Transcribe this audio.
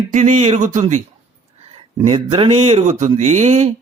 ఎరుగుతుంది, నిద్రని ఎరుగుతుంది.